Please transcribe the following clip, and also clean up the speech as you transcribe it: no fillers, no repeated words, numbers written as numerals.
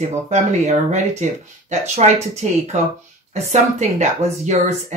A family or a relative that tried to take something that was yours.